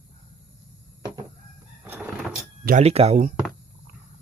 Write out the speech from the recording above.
Jolly Cow.